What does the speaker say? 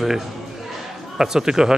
A co Ty, kochanie?